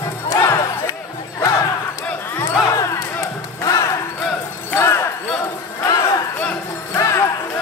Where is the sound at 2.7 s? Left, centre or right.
Left.